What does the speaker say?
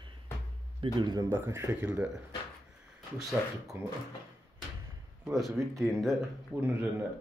Bir gün bakın şu şekilde ıslattık kumu. Burası bittiğinde bunun üzerine.